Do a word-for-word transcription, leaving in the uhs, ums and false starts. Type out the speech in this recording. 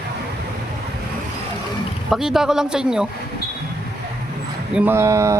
Pakita ko lang sa inyo yung mga.